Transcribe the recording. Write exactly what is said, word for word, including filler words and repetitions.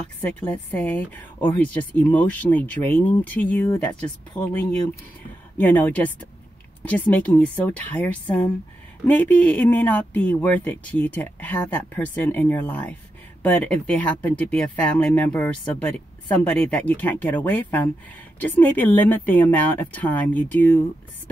Toxic, let's say, or he's just emotionally draining to you, that's just pulling you, you know, just, just making you so tiresome. Maybe it may not be worth it to you to have that person in your life. But if they happen to be a family member or somebody, somebody that you can't get away from, just maybe limit the amount of time you do spend.